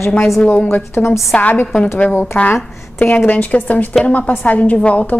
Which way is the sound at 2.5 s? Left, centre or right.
Left.